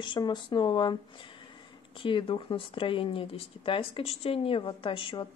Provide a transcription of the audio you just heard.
Пишем снова. Ки дух настроения, здесь китайское чтение, ваташи.